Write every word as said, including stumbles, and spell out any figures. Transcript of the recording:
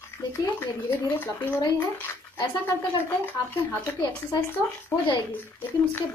देखिए ये धीरे धीरे फ्लफी हो रही है। ऐसा करते करते आपके हाथों की एक्सरसाइज तो हो जाएगी, लेकिन उसके।